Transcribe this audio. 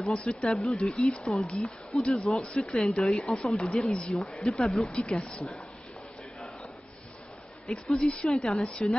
Devant ce tableau de Yves Tanguy ou devant ce clin d'œil en forme de dérision de Pablo Picasso. Exposition internationale.